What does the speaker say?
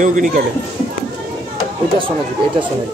Mahogany কাঠের। এটা সোনাঝুরি, এটা সোনাঝুরি।